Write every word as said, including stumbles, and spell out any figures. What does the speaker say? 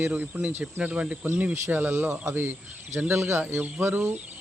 మీరు ఇప్పుడు నేను చెప్పినటువంటి కొన్ని విషయాలలో అవి జనరల్గా ఎవ్వరూ.